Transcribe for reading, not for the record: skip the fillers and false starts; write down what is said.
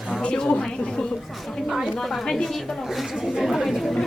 มีชูไหม ไม่ที่ก็ลอง